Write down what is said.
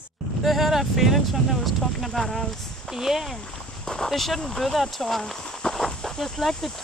They hurt our feelings when they was talking about us. Yeah. They shouldn't do that to us. Just like they